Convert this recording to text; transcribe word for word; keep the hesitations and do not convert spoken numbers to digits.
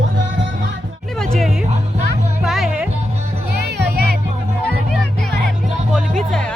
कुठली भाजी आहे ही? काय आहे? कोलबीच आहे.